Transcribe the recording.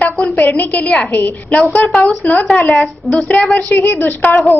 टाकून पेरणी केली आहे. लवकर पाऊस न झाल्यास दुसऱ्या वर्षीही दुष्काळ होऊ.